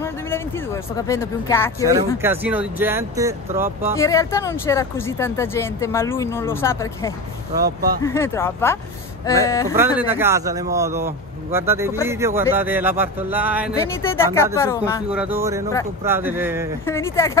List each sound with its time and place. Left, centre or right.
0.9 s speech: centre
2.2 s speech: centre
4.0 s speech: centre
7.6 s speech: right
8.0 s speech: centre
9.8 s speech: centre
14.0 s speech: centre
15.0 s speech: centre
16.8 s speech: centre